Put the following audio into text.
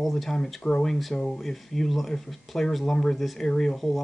All the time it's growing, so if players lumber this area a whole lot,